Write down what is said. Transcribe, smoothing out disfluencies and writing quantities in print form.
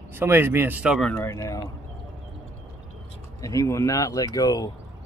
Somebody's being stubborn right now, and he will not let go.